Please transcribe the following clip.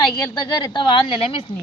गेलं तर घरी तवा आणलेल्या मिसनी.